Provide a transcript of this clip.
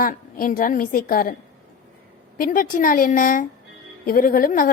என்றான் மீசைக்காரன். பின்பற்றினால் என்ன? இவர்களும்.